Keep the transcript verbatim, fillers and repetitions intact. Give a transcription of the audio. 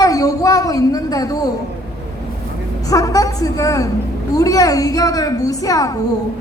요구하고 있는데도 반대 측은 우리의 의견을 무시하고.